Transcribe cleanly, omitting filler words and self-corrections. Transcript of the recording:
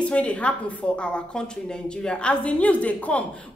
Wey dey happen for our country Nigeria. As the news dey come.